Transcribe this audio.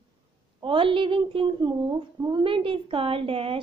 All living things move. Movement is called dash.